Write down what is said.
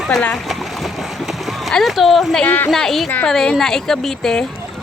Pala. Ano to? Naic pa rin. Naic Cavite.